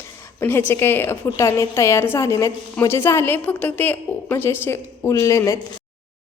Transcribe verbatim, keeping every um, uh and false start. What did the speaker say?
पण ह्याचे काही फुटाणे तयार झाले नाहीत, म्हणजे झाले फक्त ते म्हणजे असे उरले नाहीत.